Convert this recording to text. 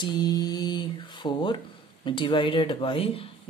T4 divided by.